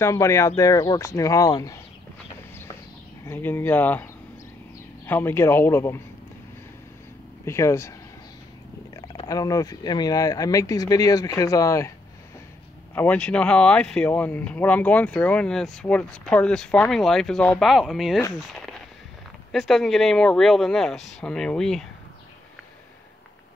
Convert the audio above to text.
Somebody out there that works in New Holland. You can help me get a hold of them, because I don't know if, I mean, I make these videos because I want you to know how I feel and what I'm going through, and it's what it's part of this farming life is all about. I mean, this doesn't get any more real than this. I mean, we